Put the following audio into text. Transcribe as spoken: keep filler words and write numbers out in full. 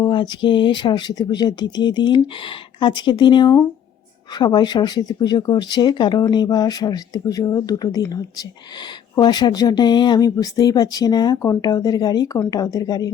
আজকে সরস্বতী পুজোর দ্বিতীয় দিন। আজকের দিনেও সবাই সরস্বতী পুজো করছে, কারণ এবার সরস্বতী পুজো দুটো দিন হচ্ছে। কুয়াশার জন্যে আমি বুঝতেই পারছি না কোনটা ওদের গাড়ি, কোনটা ওদের গাড়ি।